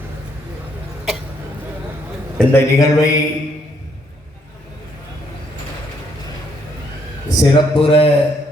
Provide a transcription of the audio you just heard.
இந்த நிகழ்வை சிறப்புற.